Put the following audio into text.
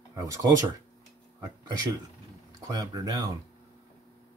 I was closer. I should have clamped her down.